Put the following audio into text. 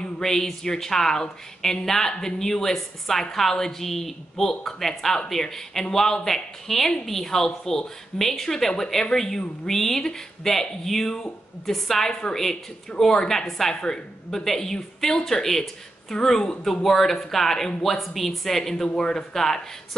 You raise your child and not the newest psychology book that's out there. And while that can be helpful, make sure that whatever you read, that you decipher it through, or not decipher it, but that you filter it through the Word of God and what's being said in the Word of God. So